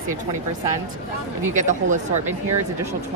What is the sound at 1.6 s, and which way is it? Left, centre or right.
Speech, right.